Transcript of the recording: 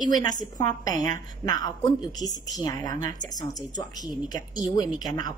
因为若是破病啊，若后滚，尤其是疼的人啊，食伤济热气的物件、油的物件，若后。